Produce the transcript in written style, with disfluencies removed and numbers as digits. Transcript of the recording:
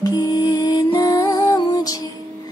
ना मुझे।